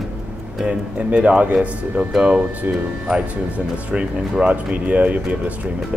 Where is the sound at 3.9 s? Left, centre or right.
Right.